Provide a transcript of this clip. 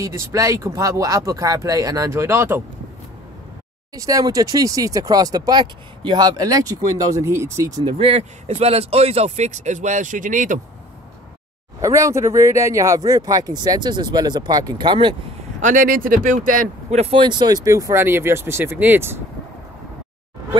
Display compatible with Apple CarPlay and Android Auto. Finish then with your three seats across the back, you have electric windows and heated seats in the rear, as well as ISOFIX as well should you need them. Around to the rear then you have rear parking sensors as well as a parking camera, and then into the boot then with a fine size boot for any of your specific needs.